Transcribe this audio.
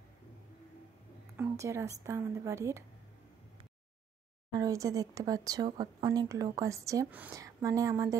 যে রাস্তা আমাদের বাড়ির। আর ওই যে দেখতে পাচ্ছ অনেক লোক আসছে, মানে আমাদের।